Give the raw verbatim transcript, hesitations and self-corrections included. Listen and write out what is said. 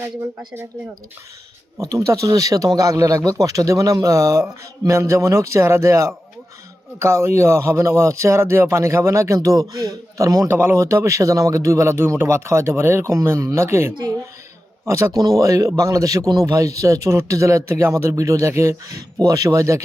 জীবন পাশে রাখলে হবে। ও, তুমি চাচ্ছ যে সে তোমাকে আগলে রাখবে, কষ্ট দেবে না, ম্যান যেমন হোক চেহারা দেয়া কা- ইয়ে হবে না বা চেহারা দিয়ে পানি খাবে না, কিন্তু জি। তার মনটা ভালো হতে হবে, সে যেন আমাকে দুই বেলা দুই মুঠো ভাত খাওয়াতে পারে, এরকম মেন নাকি? জি। আচ্ছা, কোনো এই বাংলাদেশে কোনো ভাই চৌষট্টি জেলার থেকে আমাদের ভিডিও দেখে, প্রবাসী ভাই দেখে।